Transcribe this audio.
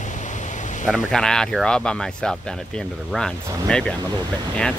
But I'm kind of out here all by myself down at the end of the run, so maybe I'm a little bit antsy.